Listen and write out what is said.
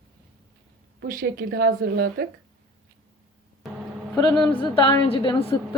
Bu şekilde hazırladık. Fırınımızı daha önceden ısıttık.